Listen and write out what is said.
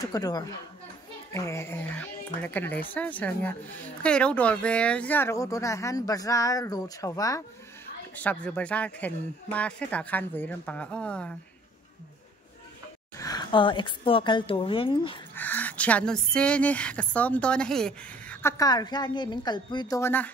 Chu ka dawr kan lei sa sa nia hei lo dawr ve zia rawh u tunah hian bazar luh chho va sabzi bazar thlen hma hretah khan vei lampangah aw. Aw expo kal turin thiannu seni ka sawm dawn a hei a car hian nge min kalpui dawn a.